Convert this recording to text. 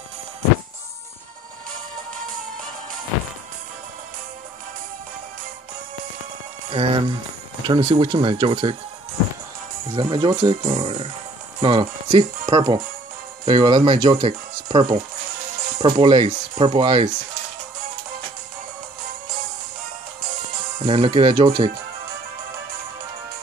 And I'm trying to see which one my Joltik. Is that my Joltik or no? No. See, purple. There you go. That's my Joltik. It's purple. Purple legs, purple eyes. And then look at that Joltik.